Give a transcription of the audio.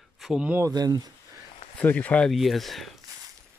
For more than 35 years.